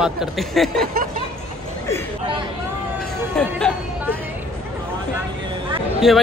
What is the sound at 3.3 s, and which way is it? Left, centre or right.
Music, centre.